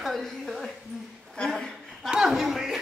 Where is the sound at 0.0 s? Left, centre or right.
Centre.